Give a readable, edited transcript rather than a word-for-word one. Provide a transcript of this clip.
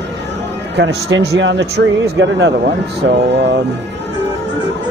Kind of stingy on the trees. Got another one. So.